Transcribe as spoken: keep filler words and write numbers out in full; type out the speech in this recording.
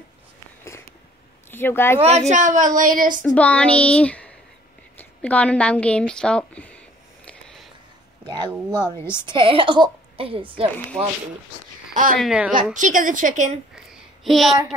So guys, this is We're on some of our latest Bonnie. We got him down GameStop. Yeah, I love his tail. It is so fluffy. Um, I know. We got Chica the Chicken. He got